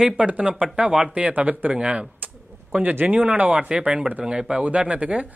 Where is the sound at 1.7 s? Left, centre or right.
Right.